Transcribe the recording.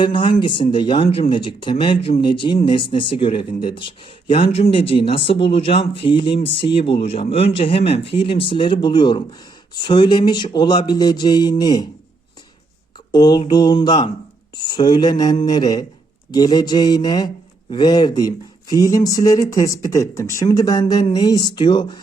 Hangisinde yan cümlecik temel cümleciğin nesnesi görevindedir? Yan cümleciği nasıl bulacağım? Fiilimsiyi bulacağım. Önce hemen fiilimsileri buluyorum. Söylemiş olabileceğini, olduğundan, söylenenlere, geleceğine, verdiğim. Fiilimsileri tespit ettim. Şimdi benden ne istiyor?